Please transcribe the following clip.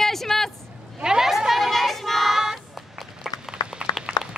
いします。よろしくお願いします。